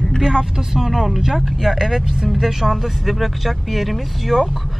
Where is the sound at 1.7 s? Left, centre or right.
Centre.